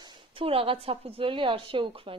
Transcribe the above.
თუ რაღაც საფუძველი არ შეუქმენ.